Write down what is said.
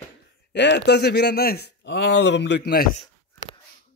Yeah, todas se miran nice. All of them look nice.